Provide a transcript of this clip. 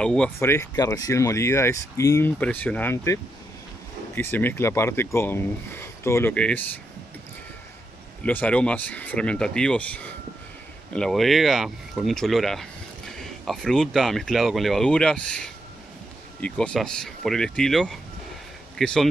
Uva fresca, recién molida, es impresionante. Aquí se mezcla aparte con todo lo que es los aromas fermentativos en la bodega, con mucho olor a fruta mezclado con levaduras y cosas por el estilo, que son